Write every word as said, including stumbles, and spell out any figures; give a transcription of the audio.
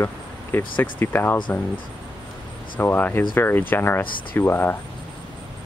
Gave sixty thousand. So uh, he was very generous to uh,